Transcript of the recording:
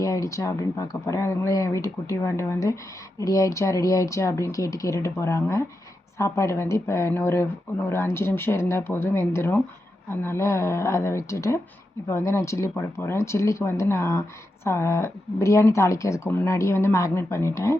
ஆகிடுச்சா அப்படின்னு பார்க்க போகிறேன். அதுங்களே என் வீட்டு குட்டி வாண்டு வந்து ரெடி ஆகிடுச்சா ரெடி ஆகிடுச்சா அப்படின்னு கேட்டுட்டு போகிறாங்க. சாப்பாடு வந்து இப்போ இன்னொரு 5 நிமிஷம் இருந்தால் போதும், வெந்துடும். அதனால் அதை விட்டுட்டு இப்போ வந்து நான் சில்லி போட போகிறேன். சில்லிக்கு வந்து நான் பிரியாணி தாளிக்கிறதுக்கு முன்னாடியே வந்து மேக்னேட் பண்ணிட்டேன்.